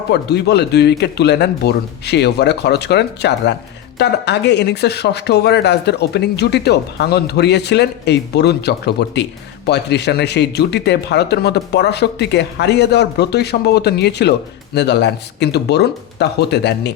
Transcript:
পর 2 বলে 2 উইকেট তুলে নেন বরুণ। সেই ওভারে খরচ করেন 4 রান। তার আগে ইনিংসের ষষ্ঠ ওভারে ডাচদের ওপেনিং জুটিতেও ভাঙন ধরিয়েছিলেন এই বরুণ চক্রবর্তী। 35 রানের সেই জুটিতে ভারতের মতো পরাশক্তিকে হারিয়ে দেওয়ার ব্রতই সম্ভবত নিয়েছিল নেদারল্যান্ডস, কিন্তু বরুণ তা হতে দেননি।